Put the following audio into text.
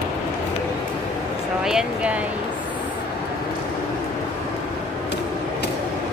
So, ayan guys.